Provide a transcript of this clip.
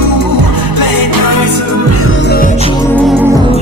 Late nights in the middle of June.